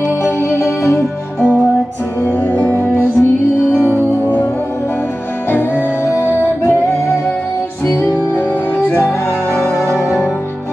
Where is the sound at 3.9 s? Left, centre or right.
Left.